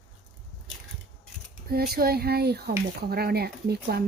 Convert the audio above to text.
เพื่อช่วยให้ห่อหมกของเราเนี่ยมีความ